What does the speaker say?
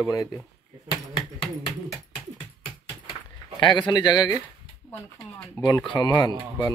ବନେଇ ଦିଅ। କାଁ କହେସନ୍ ଇ ଜାଗାକେ? ବନଖମାନ। ବନଖମାନ।